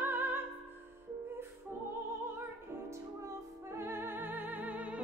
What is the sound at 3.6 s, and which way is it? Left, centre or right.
Music, centre.